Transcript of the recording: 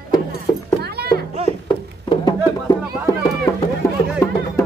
டேய் பசங்களா வாங்கடா.